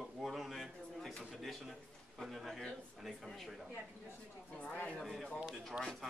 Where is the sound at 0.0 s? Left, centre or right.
Centre.